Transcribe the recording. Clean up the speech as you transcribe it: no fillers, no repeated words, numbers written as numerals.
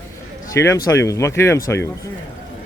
Şeyle mi sayıyorsunuz? Makineyle mi sayıyorsunuz?